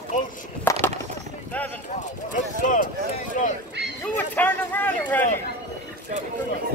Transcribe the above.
Bullshit. 7. Good serve. Good serve. You were turned around already.